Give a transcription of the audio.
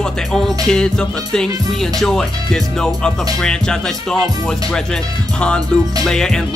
Taught their own kids of the things we enjoy. There's no other franchise like Star Wars, brethren. Han, Luke, Leia, and